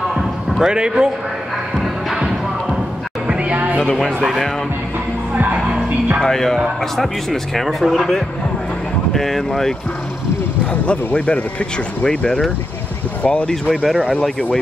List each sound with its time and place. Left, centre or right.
0.1 s basketball bounce: centre
0.6 s speech: centre
2.1 s music: centre
3.3 s music: right
5.3 s speech: right
6.2 s speech: centre
11.1 s speech: left
13.7 s speech: centre